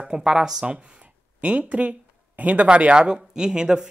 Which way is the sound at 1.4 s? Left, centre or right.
Right.